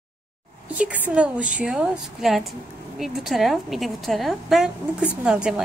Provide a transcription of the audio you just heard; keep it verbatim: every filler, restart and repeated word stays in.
İki kısımdan oluşuyor sukulentim. Bir bu taraf, bir de bu taraf. Ben bu kısmını alacağım.